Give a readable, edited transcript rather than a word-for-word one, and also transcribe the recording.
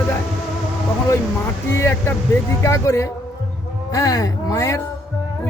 যায়, তখন ওই মাটি একটা বেদিকা করে, হ্যাঁ, মায়ের।